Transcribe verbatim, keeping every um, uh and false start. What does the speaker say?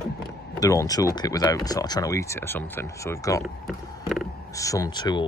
their own toolkit without sort of trying to eat it or something. So we've got some tools.